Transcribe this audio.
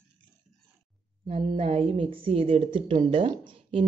നന്നായി മിക്സ് ചെയ്തെടുത്തിട്ടുണ്ട്. ഇനി